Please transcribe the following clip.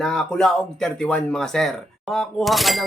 Na Kulaog 31 mga sir. Makakuha ka ng